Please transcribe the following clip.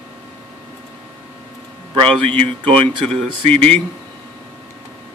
Browser, you going to the CD.